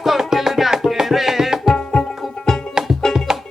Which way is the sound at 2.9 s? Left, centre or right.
Centre.